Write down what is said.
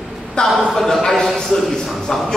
大部分的 IC 设计厂商。